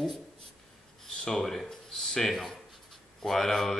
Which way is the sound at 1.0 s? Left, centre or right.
Centre.